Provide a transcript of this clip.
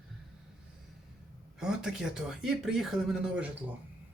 От таке то. І приїхали ми на нове житло.